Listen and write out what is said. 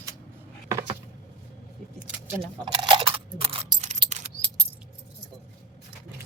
50. Yan lang.